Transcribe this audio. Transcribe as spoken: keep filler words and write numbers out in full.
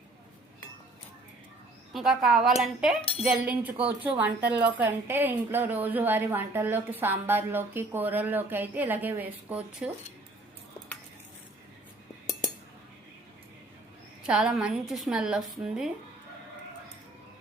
ఇంకా కావాలంటే జల్లించుకోవచ్చు వంటల్లో కంటే ఇంట్లో రోజువారీ వంటల్లోకి, సాంబార్లోకి, కూరల్లోకి అయితే ఇలాగే వేసుకోవచ్చు. చాలా మంచి స్మెల్ వస్తుంది.